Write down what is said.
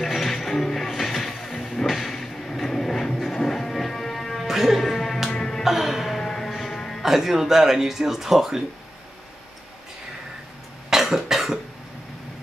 Один удар, они все сдохли.